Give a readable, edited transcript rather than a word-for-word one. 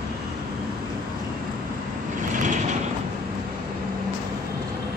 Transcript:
(no speech)